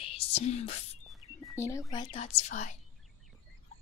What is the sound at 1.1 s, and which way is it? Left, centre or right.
Speech, centre.